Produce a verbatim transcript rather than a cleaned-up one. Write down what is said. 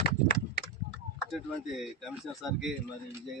వచ్చినటువంటి కమిషనర్ సార్కి మరి విజయ్.